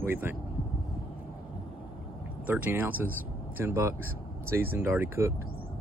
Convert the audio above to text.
What do you think? 13 ounces, 10 bucks, seasoned, already cooked.